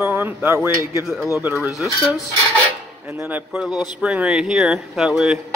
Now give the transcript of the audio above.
On. That way it gives it a little bit of resistance. And then I put a little spring right here. That way